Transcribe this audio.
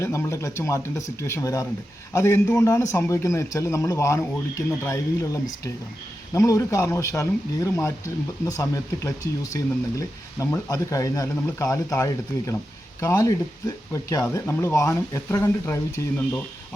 നമ്മളുടെ ക്ലച്ച് മാറ്റേണ്ട സിറ്റുവേഷൻ വരാറുണ്ട്. അത് എന്തുകൊണ്ടാണ് സംഭവിക്കുന്നത് വെച്ചാൽ നമ്മൾ വാഹനം ഓടിക്കുന്ന ഡ്രൈവിങ്ങിലുള്ള മിസ്റ്റേക്കാണ്. നമ്മൾ ഒരു കാരണവശാലും ഗിയർ മാറ്റുന്ന സമയത്ത് ക്ലച്ച് യൂസ് ചെയ്യുന്നുണ്ടെങ്കിൽ നമ്മൾ അത് കഴിഞ്ഞാൽ നമ്മൾ കാല് താഴെ എടുത്ത് വെക്കണം. കാലെടുത്ത് വെക്കാതെ നമ്മൾ വാഹനം എത്ര കണ്ട് ഡ്രൈവ് ചെയ്യുന്നുണ്ടോ.